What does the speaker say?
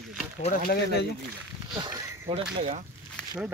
थोड़ाच लगे, थोड़ाच लगे.